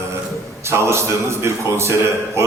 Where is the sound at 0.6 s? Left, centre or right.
Right.